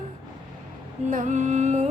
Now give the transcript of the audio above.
നമ്മുടെ.